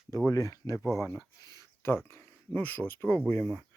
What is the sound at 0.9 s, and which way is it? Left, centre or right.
Speech, left.